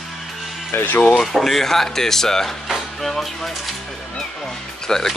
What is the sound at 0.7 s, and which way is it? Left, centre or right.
Speech, left.